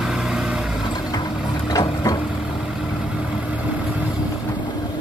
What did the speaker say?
(no speech)